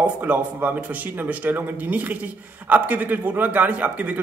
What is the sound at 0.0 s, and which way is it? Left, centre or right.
A man's voice, right.